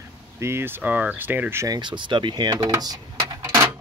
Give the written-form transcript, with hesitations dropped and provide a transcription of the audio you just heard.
These are standard shanks with stubby handles.